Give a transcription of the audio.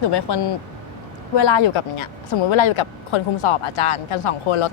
หนูเป็นคน เวลาอยู่กับอย่างเงี้ยสมมุติเวลาอยู่กับคนคุมสอบอาจารย์กันสองคนเรา